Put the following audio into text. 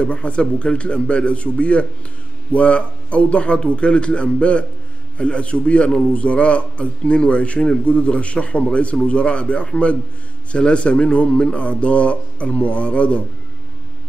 بحسب وكالة الأنباء الأثيوبية. وأوضحت وكالة الأنباء الأثيوبية أن الوزراء 22 الجدد رشحهم رئيس الوزراء أبي أحمد، 3 منهم من أعضاء المعارضة.